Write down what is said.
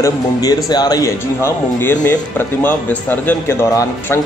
मुंगेर से आ रही है। जी हां, मुंगेर में प्रतिमा विसर्जन के दौरान।